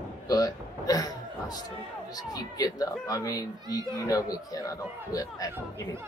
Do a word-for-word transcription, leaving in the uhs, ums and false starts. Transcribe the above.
But I still just keep getting up. I mean, you, you know me, Ken. I don't quit at anything.